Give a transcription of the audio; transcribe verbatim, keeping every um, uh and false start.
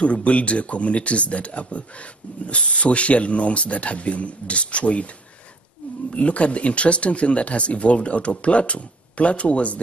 To rebuild the communities that are social norms that have been destroyed. Look at the interesting thing that has evolved out of Plateau. Plateau was the